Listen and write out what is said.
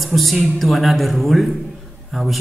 Let's proceed to another rule, which